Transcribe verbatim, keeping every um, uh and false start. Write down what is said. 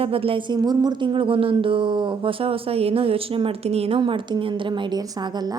ಬದಲಾಯಿಸಿ ಮೂರು ಮೂರು ತಿಂಗಳಿಗೆ ಒಂದೊಂದು ಹೊಸ ಹೊಸ ಏನೋ ಯೋಚನೆ ಮಾಡ್ತೀನಿ, ಏನೋ ಮಾಡ್ತೀನಿ ಅಂದರೆ, ಮೈ ಡಿಯರ್ಸ್, ಆಗಲ್ಲ.